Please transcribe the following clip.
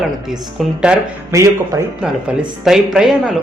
తీసుకుంటారు. మీ యొక్క ప్రయత్నాలు ఫలిస్తాయి. ప్రయాణాలు.